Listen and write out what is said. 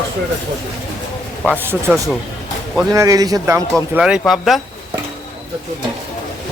500 600। কদিন আগে ইলিশের দাম কম ছিল। আর এই পাবদা?